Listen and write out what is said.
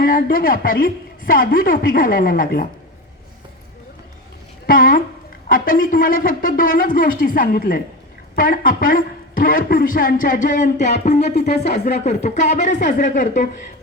धनाढ्य व्यापारी साधी टोपी घालायला लागला. पहा, आता मी तुम्हाला फक्त दोनच गोष्टी सांगितल्या, पण आपण थोर पुरुषांच्या जयंत्या, पुण्यतिथ्या साजरा करतो. का बरं साजरा करतो?